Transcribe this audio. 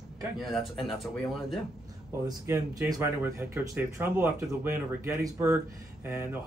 Okay. You know, that's what we want to do. Well, this again, James Wagner with head coach Dave Trumble after the win over Gettysburg and.